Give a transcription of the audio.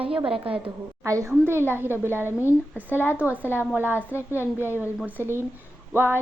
வபரகாத்துஹு. அல்ஹம்துலில்லாஹி ரபில் ஆலமீன். அஸ்ஸலாத்து வஸ்ஸலாமு அலா அஸ்ரஃபில் அன்பியாஇ வல் முர்சலீன். வ.